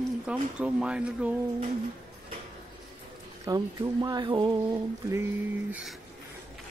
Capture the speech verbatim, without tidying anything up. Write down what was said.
Come to my room. Come to my home, please.